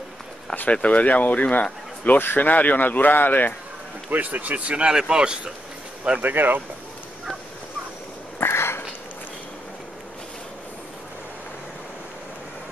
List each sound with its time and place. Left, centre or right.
0.7 s speech: left
4.1 s a man's voice: right; by 5.5 s centre
6.2 s speech: right
8.4 s a sound: left